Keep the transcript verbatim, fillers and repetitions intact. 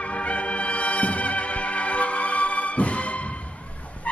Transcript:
(no speech)